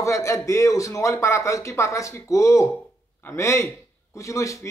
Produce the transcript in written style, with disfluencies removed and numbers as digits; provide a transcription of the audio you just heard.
É Deus, não olhe para trás, o que para trás ficou. Amém? Continue firme.